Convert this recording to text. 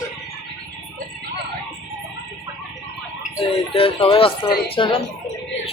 এইটা সবাই বাঁচতে পারছে এখন।